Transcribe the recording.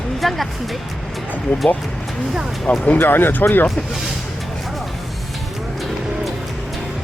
공장 같은데? 뭐? 공장. 아, 공장 아니야, 철이야.